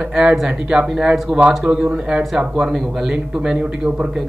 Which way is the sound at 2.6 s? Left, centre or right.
Centre.